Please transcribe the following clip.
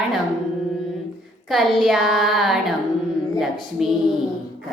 Kalyanam Lakshmi.